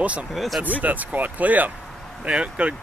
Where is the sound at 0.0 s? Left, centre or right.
Right.